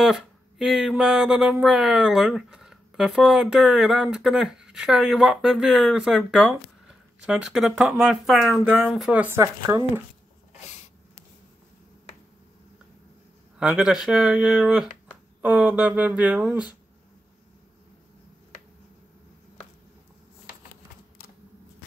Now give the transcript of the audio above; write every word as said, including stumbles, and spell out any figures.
Emailing them really. Before I do it, I'm just going to show you what reviews I've got. So I'm just going to put my phone down for a second. I'm going to show you all the reviews.